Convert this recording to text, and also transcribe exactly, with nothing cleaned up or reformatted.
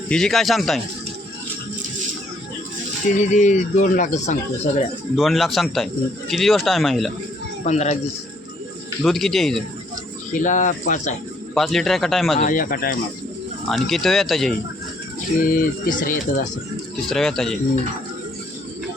हिची काय सांगताय? तिची ती दोन लाखच सांगतो सगळ्या. दोन लाख सांगताय. किती दिवस टाईम आहे हिला? पंधरा दिवस. दूध किती आहे हिचं? हिला पाच आहे. पाच लिटर एका टायमाचं? हा, एका टायमात. आणि किती वेळ येताची ही? ती तिसरे येतच असं. तिसऱ्या वेताची. हम्म.